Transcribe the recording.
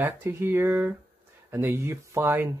Back to here, and then you find